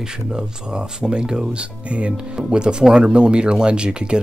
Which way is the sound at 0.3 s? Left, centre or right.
Centre.